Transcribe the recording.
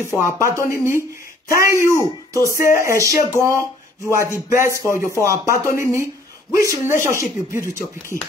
For abandoning me. Thank you to say, Ẹ ṣé gan, you are the best for abandoning me. Which relationship you build with your pikin?